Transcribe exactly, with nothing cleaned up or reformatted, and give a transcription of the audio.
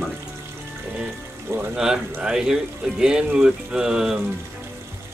Money. Yeah. Well, and I, I hear again with um,